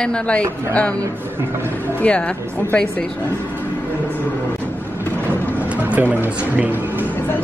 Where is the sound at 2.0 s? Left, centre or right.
Centre.